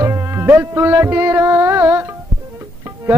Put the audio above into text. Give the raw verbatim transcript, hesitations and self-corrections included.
بیلتون له ډېره.